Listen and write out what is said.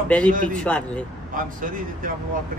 Beri picioarele. Am sărit de te-am luat.